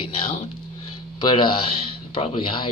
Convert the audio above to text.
Now, but they're probably high.